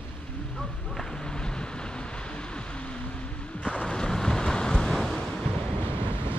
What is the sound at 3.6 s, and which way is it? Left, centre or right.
Waves, left.